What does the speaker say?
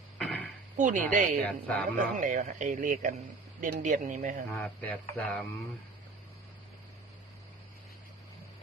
ผู้นี่ได้ 583เนาะ ทางไหนวะไอ้เลขกันเด่นเด่นๆนี่ไหมฮะ 583